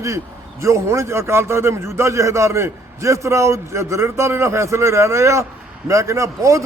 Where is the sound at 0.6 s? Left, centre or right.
Right.